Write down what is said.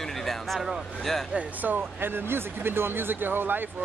Down. Not at all. Yeah. So, and the music, you've been doing music your whole life? Or?